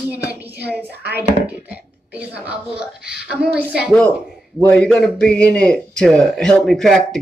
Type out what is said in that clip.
In it because I don't do them. Because I'm only 7. Well, you're gonna be in it to help me crack the